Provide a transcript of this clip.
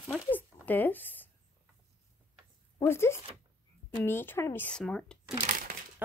What is this? Was this me trying to be smart?